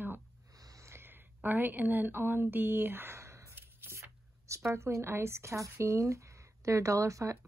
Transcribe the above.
Out. All right, and then on the Sparkling Ice Caffeine, they're $1.